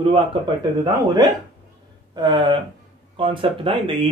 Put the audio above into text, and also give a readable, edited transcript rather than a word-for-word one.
உருவாக்கப்பட்டது தான் ஒரு கான்செப்ட் தான் இந்த.